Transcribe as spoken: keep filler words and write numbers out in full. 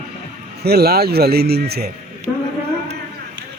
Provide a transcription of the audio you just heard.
Last বল ইনিংসে।